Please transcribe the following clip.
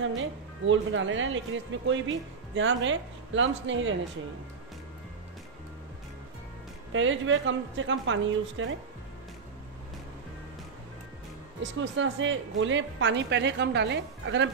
हमने गोल बना लेना है, लेकिन इसमें कोई भी ध्यान रहे लम्स नहीं रहने चाहिए। पहले जो है कम से कम पानी यूज़ करें। इसको इस तरह से गोले, पानी पहले कम डालें। अगर हम